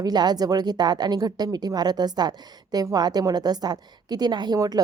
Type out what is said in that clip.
जवळ घेतात आणि घट्ट मिठी मारत असतात. तेव्हा ते म्हणत असतात, किती नाही म्हटलं.